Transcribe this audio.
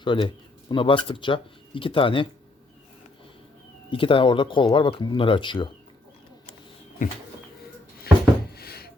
Şöyle buna bastıkça iki tane orada kol var. Bakın, bunları açıyor.